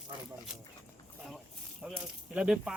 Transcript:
હવે પેલા બે.